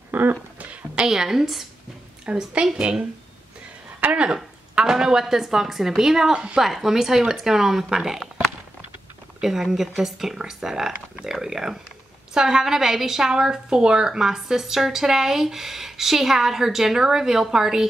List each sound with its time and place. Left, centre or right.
0.1 s a sound: right
1.0 s a woman's voice: centre
2.2 s a woman's voice: right
4.1 s a woman's voice: right
4.7 s a sound: centre
5.2 s a woman's voice: centre
6.3 s a woman's voice: right
6.6 s a woman's voice: centre
9.4 s a woman's voice: centre